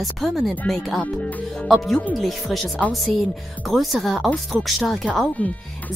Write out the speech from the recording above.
Permanent Make-up. Ob jugendlich frisches Aussehen, größere, ausdrucksstarke Augen.